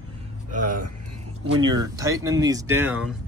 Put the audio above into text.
When you're tightening these down,